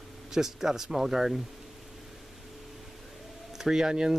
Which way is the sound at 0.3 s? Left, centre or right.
Centre.